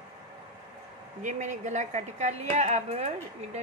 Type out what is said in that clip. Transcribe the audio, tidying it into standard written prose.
ये मैंने गला कट कर लिया। अब इधर।